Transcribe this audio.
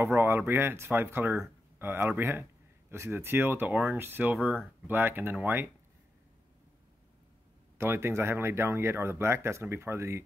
Overall alebrije, it's 5-color alebrije. You'll see the teal, the orange, silver, black, and then white. The only things I haven't laid down yet are the black. That's going to be part of the